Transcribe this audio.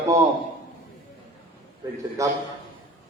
มอบ เรียนเชิญครับ